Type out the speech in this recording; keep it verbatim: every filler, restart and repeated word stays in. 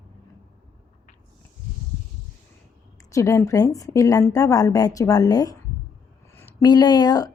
చూడండి ఫ్రెండ్స్, వీళ్ళంతా వాళ్ళ బ్యాచ్ వాళ్ళే. మీలో.